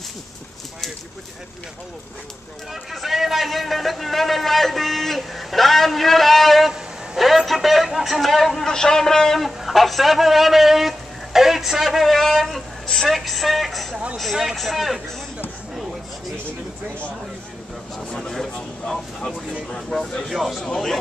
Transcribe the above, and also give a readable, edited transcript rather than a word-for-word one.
האט געזען א יונגל מיטן נאמען לייבי, 9 יאר אלט, ווערט געבעטן צו מעלדן די שומרים אויף 718-871-6666.